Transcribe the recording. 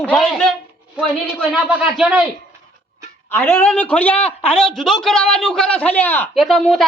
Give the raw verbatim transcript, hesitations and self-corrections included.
ઉભા એટલે કોઈની કોઈના પર કાઢશો નહીં. અરે રે ને ખોડિયા, અરે જુદો કરાવવાનું કરે છે લ્યા. એ તો હું.